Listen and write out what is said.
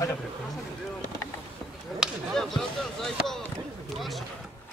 Братан, заебал.